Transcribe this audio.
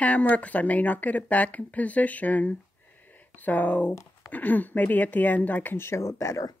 Camera because I may not get it back in position. So maybe at the end I can show it better.